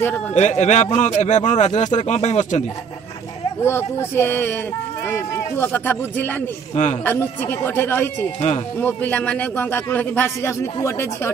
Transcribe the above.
ଏବେ ଆପଣ ରାଜରାସ୍ତାରେ କଣ ପାଇଁ ବସିଛନ୍ତି? ପୁଅକୁ ସିଏ ପୁଅ କଥା ବୁଝିଲାନି, ଆଉ ଲୁଚିକି କୋଉଠି ରହିଛି। ମୋ ପିଲାମାନେ ଗଙ୍ଗା କୂଳ ହେଇକି ଭାସି ଯାଉଛନ୍ତି, ପୁଅଟେ ଝିଅ।